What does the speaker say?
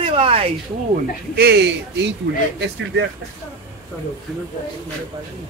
ভাই শুন, এই তুলবে, স্টিল দেখ।